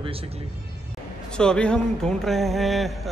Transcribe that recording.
Basically. सो अभी हम ढूंढ रहे हैं।